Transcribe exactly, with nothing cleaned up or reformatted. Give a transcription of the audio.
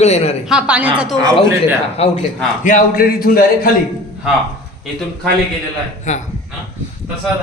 येणार आहे. हा, पाण्याचा तो. हा, outlet आहे. आउटलेट. हा. हे आउटलेट इथून डायरेक्ट खाली. हा, इथून खाली गेलेला आहे. हा. हा? तसाच.